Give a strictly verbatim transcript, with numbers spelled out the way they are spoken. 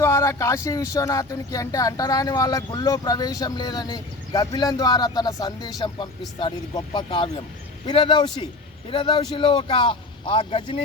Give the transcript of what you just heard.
ద్వారా కాశీ విశ్వనాథునికి అంటే అంటరాని వాళ్ళ గుళ్ళో ప్రవేశం లేదని గబ్బిలం ద్వారా తన సందేశం పంపిస్తాడు. ఇది గొప్ప కావ్యం. పిరదౌషి, పిరదౌషిలో ఒక ఆ గజని.